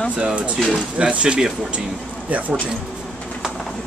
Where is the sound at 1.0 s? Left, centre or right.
Centre.